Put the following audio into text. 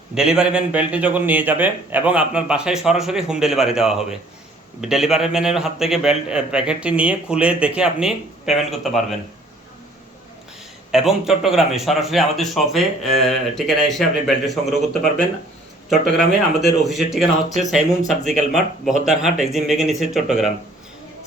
Delivery man বেল্টটি যখন নিয়ে যাবে এবং আপনার বাসায় সরাসরি হোম ডেলিভারি দেওয়া হবে। ডেলিভারি ম্যানের হাত থেকে বেল্ট প্যাকেটটি নিয়ে খুলে দেখে আপনি পেমেন্ট করতে পারবেন। এবং চট্টগ্রামে সরাসরি আমাদের শপে ঠিকানা এসে আপনি বেল্টটি সংগ্রহ করতে পারবেন। চট্টগ্রামে আমাদের অফিসের ঠিকানা হচ্ছে Saimum surgical mart, Bahaddarhat, Exim ব্যাংকের নিচে, চট্টগ্রাম।